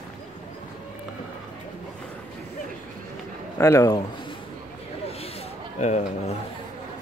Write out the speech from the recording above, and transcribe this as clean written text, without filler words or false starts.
Alors,